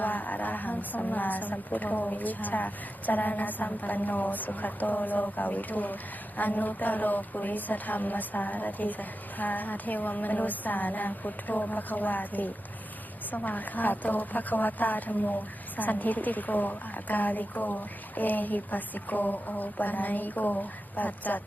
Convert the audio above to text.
Arahaṃ sammāsambuddho vijjācaraṇasampanno sugato lokavidū anuttaro purisadammasārathi satthā devamanussānaṃ buddho bhagavāti. Svākkhāto bhagavatā dhammo sandiṭṭhiko akāliko ehipassiko opanayiko paccattaṃ.